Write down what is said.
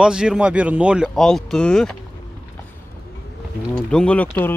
ВАЗ 2106, дөңгөлөктөрү.